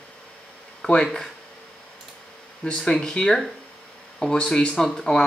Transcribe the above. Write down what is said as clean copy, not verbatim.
Click this thing here. Obviously it's not allowed.